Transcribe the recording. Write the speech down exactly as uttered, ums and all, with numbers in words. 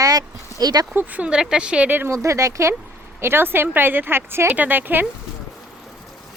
এক এইটা খুব সুন্দর একটা শেডের মধ্যে দেখেন, এটাও সেম প্রাইসে থাকছে। এটা দেখেন।